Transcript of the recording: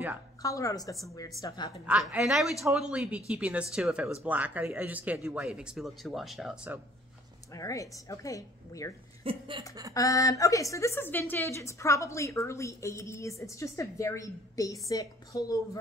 Yeah. Colorado's got some weird stuff happening too. And I would totally be keeping this too if it was black. I just can't do white. It makes me look too washed out. So. All right. Okay. Weird. Okay. So this is vintage. It's probably early 80s. It's just a very basic pullover.